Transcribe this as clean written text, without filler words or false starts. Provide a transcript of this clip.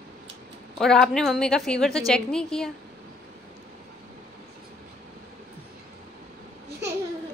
और आपने मम्मी का फीवर तो चेक नहीं किया?